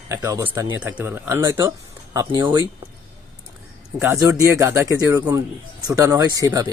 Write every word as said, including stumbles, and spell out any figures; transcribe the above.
একটা অবস্থান নিয়ে থাকতে পারবেন। আর নয়তো আপনি ওই গাজর দিয়ে গাদাকে যেরকম ছুটানো হয় সেভাবে।